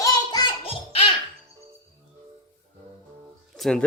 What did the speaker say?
Центр.